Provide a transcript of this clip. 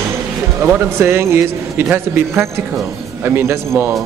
What I'm saying is it has to be practical. I mean, that's more.